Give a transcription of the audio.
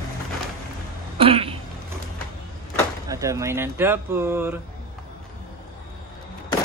Ada mainan dapur.